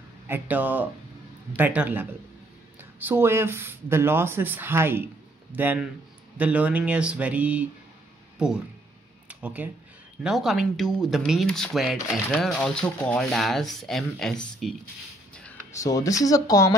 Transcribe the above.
at a better level. So if the loss is high, then the learning is very poor. Okay. Now coming to the mean squared error, also called as MSE. So this is a common